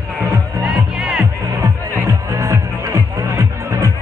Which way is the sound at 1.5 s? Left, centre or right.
Right.